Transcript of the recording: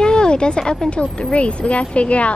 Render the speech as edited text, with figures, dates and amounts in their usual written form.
No, it doesn't open till 3, so we got to figure out